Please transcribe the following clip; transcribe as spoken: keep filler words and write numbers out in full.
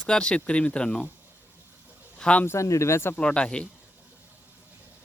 नमस्कार शेतकरी मित्रांनो, हा आमचा निडव्याचा प्लॉट आहे.